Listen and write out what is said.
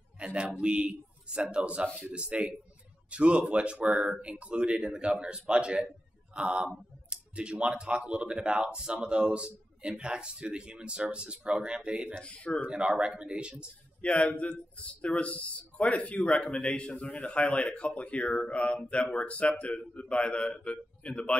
And then we sent those up to the state, two of which were included in the governor's budget. Did you want to talk a little bit about some of those impacts to the Human Services Program, Dave, and our recommendations? Yeah, there was quite a few recommendations. I'm going to highlight a couple here that were accepted by in the budget.